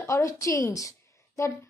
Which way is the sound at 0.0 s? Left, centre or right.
Left.